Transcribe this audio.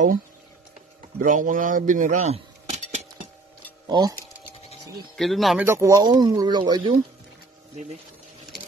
Oh. Brown ko na binira. Oh. Kaya namin nakuha oh. Lulaw ay. Dili.